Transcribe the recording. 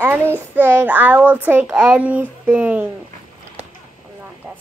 Anything. I will take anything. I'm not.